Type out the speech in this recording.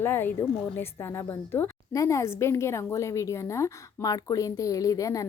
ಇದು ಮೂರನೇ ಸ್ಥಾನ ಬಂತು. ನನ್ನ ಹಸ್ಬೆಂಡ್ಗೆ ರಂಗೋಲಿ ವಿಡಿಯೋನ ಮಾಡ್ಕೊಳ್ಳಿ ಅಂತ ಹೇಳಿದೆ. ನನ್ನ.